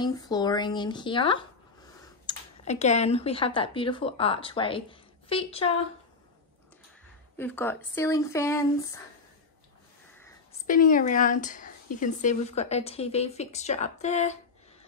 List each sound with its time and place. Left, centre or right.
0.0 s speech: centre
7.3 s speech: centre
10.7 s speech: left